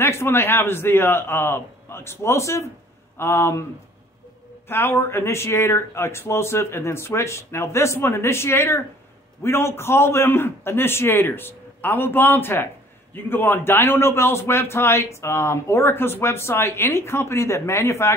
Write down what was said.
Next one they have is the explosive, power initiator, explosive, and then switch. Now this one, initiator, we don't call them initiators. I'm a bomb tech. You can go on Dyno Nobel's website, Orica's website, any company that manufactures.